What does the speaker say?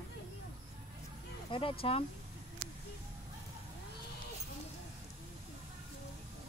Wala, Cham.